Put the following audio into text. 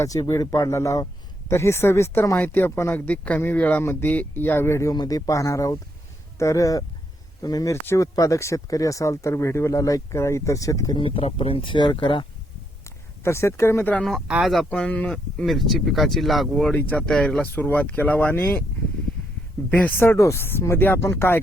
Bed पाडलेला. तर ही सविस्तर माहिती आपण अगदी कमी वेळामध्ये या व्हिडिओमध्ये पाहणार आहोत. तर तुम्ही मिरची उत्पादक शेतकरी असाल तर व्हिडिओला लाईक करा, इतर शेतकरी मित्रापर्यंत शेअर करा. तर शेतकरी मित्रांनो, आज आपण मिरची पिकाची लागवडीच्या तयारीला सुरुवात केला आणि भेसळ डोसमध्ये आपण काय